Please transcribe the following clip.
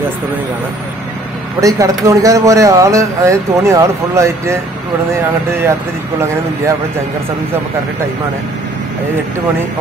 അസ്തമയം കാണാം. ഇവിടെ ഈ കടത്ത് തോണിക്കാരെ പോലെ ആള്, അതായത് തോണി ആള് ഫുള്ളായിട്ട് ഇവിടുന്ന് അങ്ങോട്ട് യാത്ര തിരിക്കുള്ളൂ, അങ്ങനെയൊന്നുമില്ല. ഇവിടെ ജങ്കർ സർവീസ് ആകുമ്പോൾ കറക്റ്റ് ടൈമാണ്. അതായത് 8 മണി.